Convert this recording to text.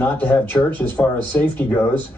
Not to have church as far as safety goes.